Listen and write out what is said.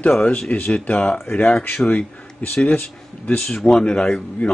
Does is it actually, you see this? This is one that I,